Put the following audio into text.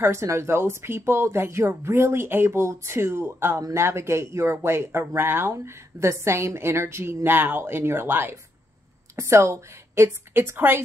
Person or those people that you're really able to navigate your way around the same energy now in your life. So it's crazy.